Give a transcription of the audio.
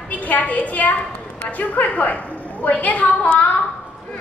你徛伫遮，目睭开开，袂用得偷看哦。